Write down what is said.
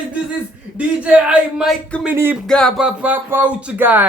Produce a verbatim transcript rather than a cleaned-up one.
This is D J I Mic Mini pouch.